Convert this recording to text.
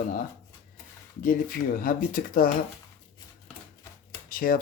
Gelip yiyor. Ha, bir tık daha şey yap.